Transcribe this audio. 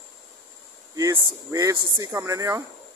These waves you see coming in here,